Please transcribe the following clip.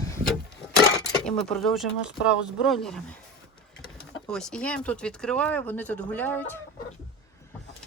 І ми продовжуємо справу з бройлерами. Ось, і я їм тут відкриваю, вони тут гуляють.